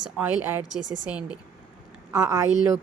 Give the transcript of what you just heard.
Oil add చేసేసేయండి. ఆ ఆయిల్లో.